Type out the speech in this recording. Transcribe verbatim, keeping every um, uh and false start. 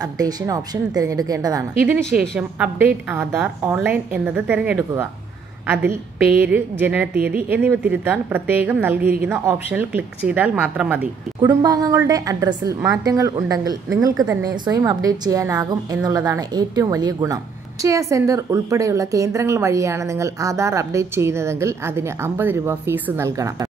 Updation option തിരഞ്ഞെടുക്കേണ്ടതാണ്. ഇതിനുശേഷം update Aadhaar online എന്നത് തിരഞ്ഞെടുക്കുക. അതിൽ പേര്, ജനനത്തീയതി എന്നിവ തിരുത്താൻ പ്രത്യേകം നൽകിയിരിക്കുന്ന ഓപ്ഷനിൽ ക്ലിക്ക് ചെയ്താൽ മാത്രം മതി. കുടുംബാംഗങ്ങളുടെ അഡ്രസ്സിൽ മാറ്റങ്ങൾ ഉണ്ടെങ്കിൽ നിങ്ങൾക്ക് തന്നെ സ്വയം അപ്ഡേറ്റ് ചെയ്യാനാകും എന്നുള്ളതാണ് ഏറ്റവും വലിയ ഗുണം. അക്ഷയ സെന്റർ ഉൾപ്പെടെയുള്ള കേന്ദ്രങ്ങൾ വഴിയാണ് നിങ്ങൾ ആധാർ അപ്ഡേറ്റ് ചെയ്യുന്നതെങ്കിൽ അതിന് അമ്പത് രൂപ ഫീസ് നൽകണം.